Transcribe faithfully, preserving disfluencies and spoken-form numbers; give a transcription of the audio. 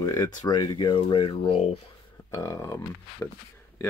It's ready to go, ready to roll. Um, but yeah.